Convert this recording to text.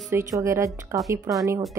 Switch वगैरह काफ़ी पुराने होते।